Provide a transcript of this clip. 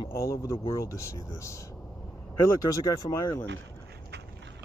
All over the world to see this. Hey, look, there's a guy from Ireland.